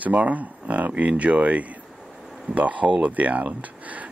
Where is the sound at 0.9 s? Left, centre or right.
Right.